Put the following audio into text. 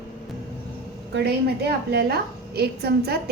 कढईमध्ये आपल्याला 1 चमचा